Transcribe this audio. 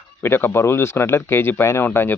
వీటి యొక్క బరువులు చూసుకున్నట్లయితే కేజీ పైనే ఉంటాయని.